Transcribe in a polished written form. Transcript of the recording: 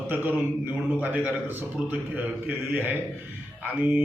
जप्त करून निवडणूक अधिकाऱ्याकडे सुपूर्द केलेली आहे आणि.